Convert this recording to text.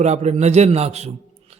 આપણે નજર નાખશું.